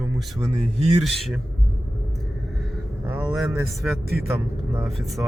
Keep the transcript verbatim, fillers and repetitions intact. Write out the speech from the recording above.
Чомусь вони гірші. Але не святі там на офіціальному.